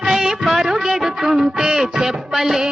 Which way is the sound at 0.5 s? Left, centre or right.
Centre.